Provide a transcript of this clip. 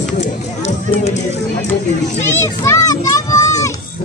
Лиза, давай!